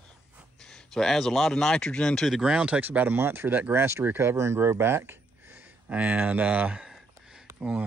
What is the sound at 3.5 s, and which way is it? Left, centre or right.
Speech, right.